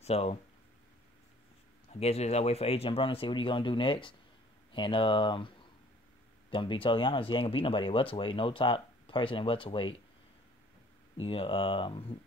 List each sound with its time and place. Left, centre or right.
0.0 s speech: left
1.9 s speech: left
6.5 s speech: left
11.1 s speech: left